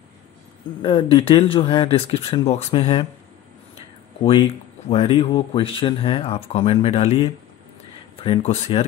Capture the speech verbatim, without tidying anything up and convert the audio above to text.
Detail जो है description box में है। कोई क्वेरी हो, क्वेश्चन है, आप कमेंट में डालिए, फ्रेंड को शेयर।